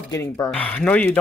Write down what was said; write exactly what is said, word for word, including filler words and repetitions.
Getting burned. No, you don't.